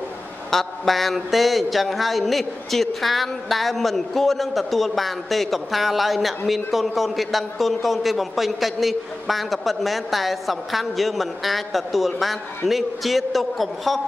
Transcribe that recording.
អត់បានទេ។ អញ្ចឹងហើយនេះជាឋានដែលមិនគួរនឹងទទួលបានទេ។ កុំថាឡើយអ្នកមានគុណ កូនគេដឹងគុណ កូនគេបំពេញកិច្ចនេះបានក៏ពិតមែន តែសំខាន់យើងមិនអាចទទួលបាន នេះជាទុក្ខកំហុស។